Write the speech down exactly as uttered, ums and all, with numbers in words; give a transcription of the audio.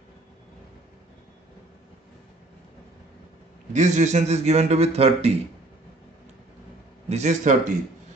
This distance is given to be thirty. This is thirty.